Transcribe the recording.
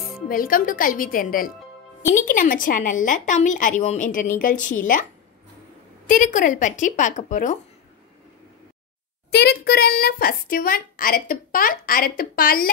Welcome to கல்வி தென்றல். இன்னைக்கு நம்ம சேனலில் தமிழ் அறிவோம் என்ற நிகழ்ச்சியில் திருக்குறள் பற்றி பார்க்க போகிறோம். திருக்குறளில் ஃபஸ்ட்டு ஒன் அறத்துப்பால். அறத்துப்பாலில்